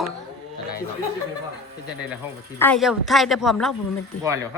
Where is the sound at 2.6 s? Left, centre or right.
Centre.